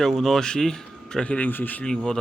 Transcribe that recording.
Unosi, przechylił się silnik, woda.